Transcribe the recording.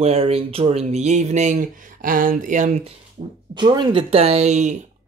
Wearing during the evening, and during the day.